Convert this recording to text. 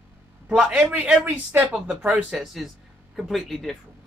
Every step of the process is completely different.